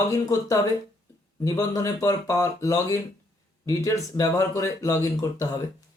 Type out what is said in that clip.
Log in করতে হবে। নিবন্ধনের পর পাওয়া log in details ব্যবহার করে লগ ইন করতে হবে।